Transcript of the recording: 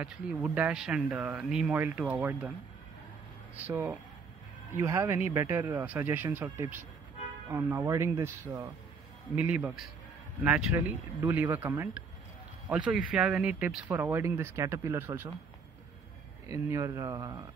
Actually wood ash and neem oil to avoid them. So you have any better suggestions or tips on avoiding this mealybugs naturally, do leave a comment. Also, if you have any tips for avoiding this caterpillars also in your